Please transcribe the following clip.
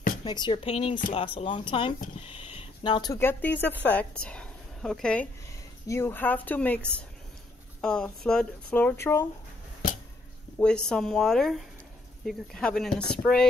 Makes your paintings last a long time. Now to get these effect, okay, you have to mix Floetrol with some water. You could have it in a spray.